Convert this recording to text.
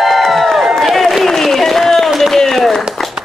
Debbie, hello, Madhu.